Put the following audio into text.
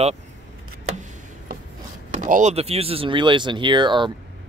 Up. All of the fuses and relays in here are